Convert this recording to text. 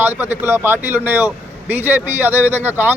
ఆధిపత్య కుల పార్టీలు ఉన్నాయో బీజేపీ, అదేవిధంగా